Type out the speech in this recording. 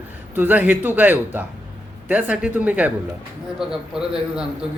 तुझा हेतू काय होता, त्यासाठी तुम्ही काय बोलला? नाही बघा, परत एकदा सांगतो की.